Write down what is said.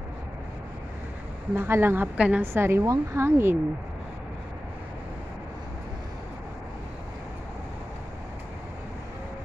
Makalanghap ka ng sariwang hangin.